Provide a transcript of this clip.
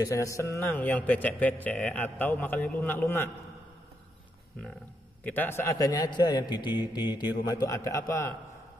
Biasanya senang yang becek-becek atau makannya lunak-lunak. Nah, kita seadanya aja yang di rumah itu ada apa.